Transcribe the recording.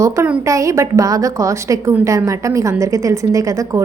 లోపల ఉంటాయి, బట్ బాగా కాస్ట్ ఎక్కువ ఉంటాయి అనమాట. మీకు అందరికీ తెలిసిందే కదా.